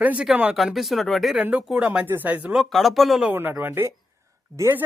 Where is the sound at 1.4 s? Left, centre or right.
Centre.